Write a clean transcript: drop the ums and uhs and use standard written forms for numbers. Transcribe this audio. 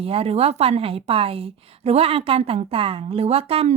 ย หรือว่าฟันหายไป หรือว่าอาการต่างๆ หรือว่ากล้าม